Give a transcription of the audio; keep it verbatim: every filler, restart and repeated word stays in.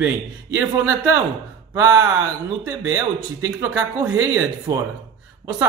Bem, e ele falou: Netão, pra, no T-Belt tem que trocar a correia de fora. Moçada,